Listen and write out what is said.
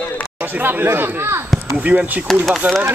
Lewy. Mówiłem ci kurwa, że lewy?